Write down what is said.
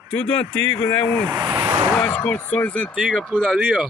Tudo antigo, né? Umas construções antigas por ali, ó.